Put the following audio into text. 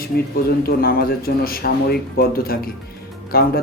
Minute পর্যন্ত নামাজের জন্য সামরিক বদ্ধ থাকে। কাউন্টার।